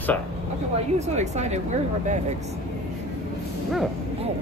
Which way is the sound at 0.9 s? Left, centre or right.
Right.